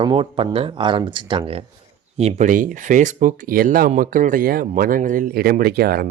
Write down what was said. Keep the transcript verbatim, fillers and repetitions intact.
Promote பண்ண ஆரம்பிச்சிட்டாங்க. இப்படி ஃபேஸ்புக் எல்லா மக்களுடைய மனங்களில் இடம் பிடிக்க ஆரம்பி.